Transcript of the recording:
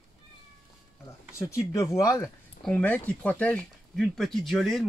Voilà. Ce type de voile qu'on met qui protège d'une petite gelée.